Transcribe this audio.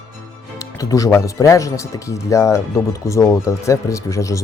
Тут дуже багато спорядження все-таки для добутку золота, це, в принципі, вже зрозуміло.